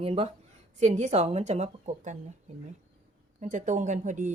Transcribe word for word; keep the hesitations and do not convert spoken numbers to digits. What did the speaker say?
เห็นบ่เส้นที่สองมันจะมาประกบกันนะเห็นไหม มันจะตรงกันพอดี